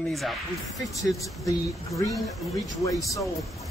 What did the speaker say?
These out. We fitted the green Ridgeway sole.